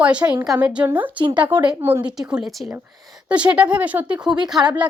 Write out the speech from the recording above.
পয়সা ইনকামের জন্য চিন্তা করে মন্দিরটি খুলেছিল। তো সেটা ভেবে সত্যি খুবই খারাপ লাগে।